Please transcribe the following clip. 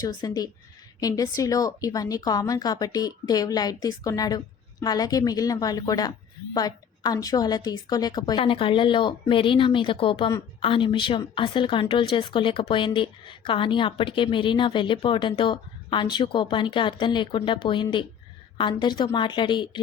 చూసింది. ఇండస్ట్రీలో ఇవన్నీ కామన్ కాబట్టి దేవ్ లైట్ తీసుకున్నాడు. అలాగే మిగిలిన వాళ్ళు కూడా. బట్ అంశు అలా తీసుకోలేకపోయింది. తన కళ్ళల్లో మెరీనా మీద కోపం ఆ నిమిషం అసలు కంట్రోల్ చేసుకోలేకపోయింది. కానీ అప్పటికే మెరీనా వెళ్ళిపోవడంతో అంశు కోపానికి అర్థం లేకుండా పోయింది. అందరితో మాట్లాడి.